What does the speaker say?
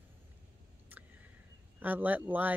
I let life